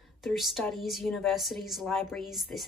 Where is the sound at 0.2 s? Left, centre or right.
Centre.